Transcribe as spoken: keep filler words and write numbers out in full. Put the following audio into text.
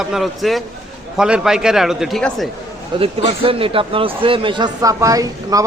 আপনার হচ্ছে ফলের পাইকারি আড়তে, ঠিক আছে? তো দেখতে পাচ্ছেন, এটা আপনার হচ্ছে মেসার্স চাপাই নবাব।